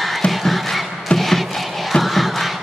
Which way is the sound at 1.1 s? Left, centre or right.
Centre.